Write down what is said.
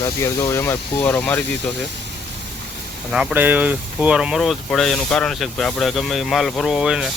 અત્યારે જો એમાં ફુવારો મારી દીધો છે અને આપણે ફુવારો મારવો જ પડે. એનું કારણ છે કે ભાઈ આપણે ગમે એ માલ ભરવો હોય ને.